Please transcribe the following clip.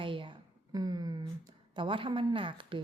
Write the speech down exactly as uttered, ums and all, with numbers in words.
อ่ะ อืม แต่ว่าถ้ามันหนักหรือ